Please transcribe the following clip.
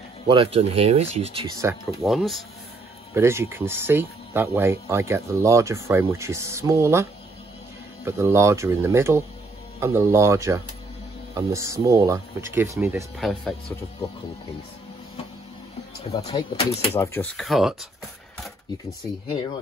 What I've done here is use two separate ones, but as you can see, that way I get the larger frame, which is smaller, but the larger in the middle, and the larger and the smaller, which gives me this perfect sort of buckle piece. If I take the pieces I've just cut, you can see here